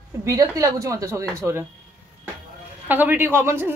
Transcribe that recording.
ବିରକ୍ତି ଲାଗୁଛି ମୋତେ ସବୁ ଜିନିଷ ଗୁଡ଼ା। ତାଙ୍କ ବି ଟିକେ କମନ୍ ସେନ୍ସ।